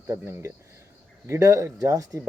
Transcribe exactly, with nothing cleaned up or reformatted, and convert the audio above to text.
ನಿಮಗೆ. ಗಿಡ ಜಾಸ್ತಿ.